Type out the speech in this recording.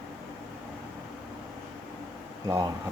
รอครับ